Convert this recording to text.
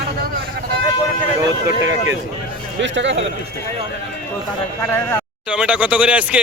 70 টাকা কেজি। 20 টাকা হবে না। টমেটো কত করে আজকে?